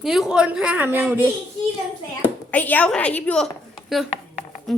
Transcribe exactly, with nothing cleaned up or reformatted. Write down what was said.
นี่ทุกคนให้อาหารแมวหนูดิ ขี้เรืองแสง ไอเอลขนาดยิบอยู่เนอะ